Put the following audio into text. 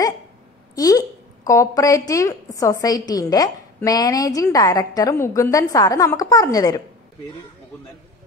ഈ cooperative സൊസൈറ്റീന്റെ managing director Mukundan sir നമുക്ക് പറഞ്ഞു തരും. പേര് മുകുന്ദൻ.